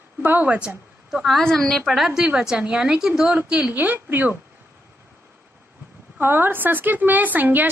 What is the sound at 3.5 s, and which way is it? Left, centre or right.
Speech, centre.